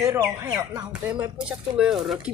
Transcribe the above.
Ro he na de me poisa tule ro ki.